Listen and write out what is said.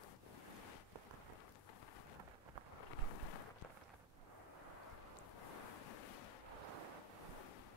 (no speech)